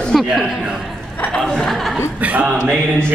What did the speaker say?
Yeah, no. Megan and